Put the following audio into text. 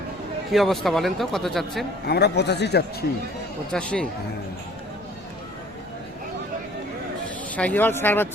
কি অবস্থা বলেন তো, কত চাচ্ছেন? আমরা 85 চাচ্ছি। 85। হ্যাঁ। শাহিওয়াল সার বাচ্চা।